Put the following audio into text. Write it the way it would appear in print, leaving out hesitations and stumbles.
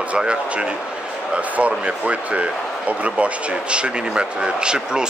Rodzajach, czyli w formie płyty o grubości 3 mm, 3+.